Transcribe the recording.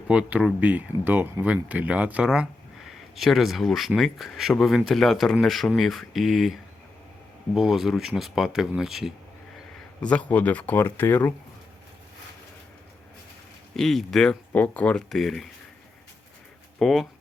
По трубі до вентилятора через глушник, щоб вентилятор не шумів і було зручно спати вночі. Заходить в квартиру і йде по квартирі. По